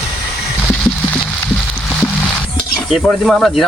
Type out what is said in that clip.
এরপরে দিব আমরা জিরা।